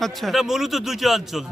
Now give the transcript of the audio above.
আচ্ছা। এটা মূলত দুইটা অঞ্চল।